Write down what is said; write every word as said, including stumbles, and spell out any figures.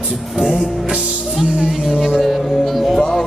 To beg, steal and borrow.